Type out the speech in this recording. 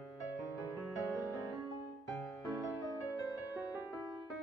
(no speech)